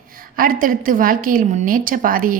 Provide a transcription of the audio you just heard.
அடுத்தடுத்து வாழ்க்கையில் முன்னேற்ற பாதையை.